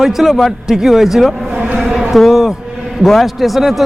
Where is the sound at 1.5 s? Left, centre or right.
Right.